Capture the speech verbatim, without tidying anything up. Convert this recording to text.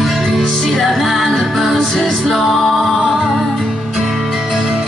See that man that mows his lawn.